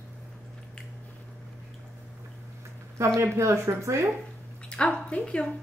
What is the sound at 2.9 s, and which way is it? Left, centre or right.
Speech, right.